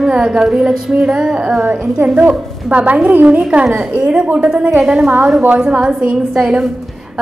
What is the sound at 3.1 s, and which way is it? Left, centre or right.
Speech, right.